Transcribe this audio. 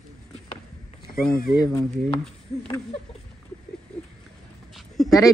Vamos ver, vamos ver. Peraí.